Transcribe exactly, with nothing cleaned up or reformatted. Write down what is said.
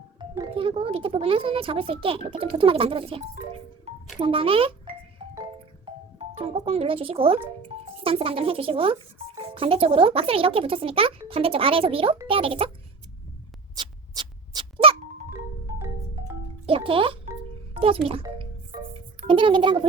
이렇게 하고 밑에 부분은 손을 잡을 수 있게 이렇게 좀 도톰하게 만들어주세요. 그런 다음에 좀 꼭꼭 눌러주시고 쓰담쓰담 좀 해주시고 반대쪽으로 왁스를 이렇게 붙였으니까 반대쪽 아래에서 위로 빼야 되겠죠? 이렇게 떼어줍니다. 맨들맨들한 거.